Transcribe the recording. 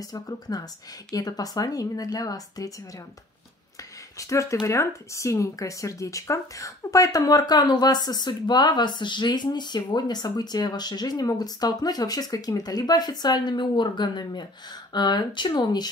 Вокруг нас. И это послание именно для вас, третий вариант. Четвертый вариант – синенькое сердечко. Ну, поэтому аркану вас судьба, вас жизнь сегодня, события вашей жизни могут столкнуть вообще с какими-то либо официальными органами, чиновничьими.